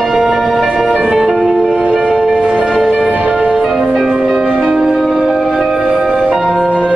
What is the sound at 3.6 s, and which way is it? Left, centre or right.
Music, centre.